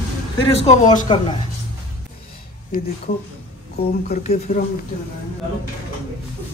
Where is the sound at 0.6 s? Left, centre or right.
Left.